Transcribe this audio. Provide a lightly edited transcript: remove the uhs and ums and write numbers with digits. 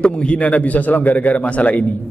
Itu menghina Nabi SAW gara-gara masalah ini.